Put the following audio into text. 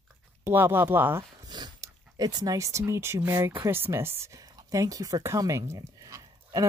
Blah, blah, blah. It's nice to meet you. Merry Christmas. Thank you for coming. And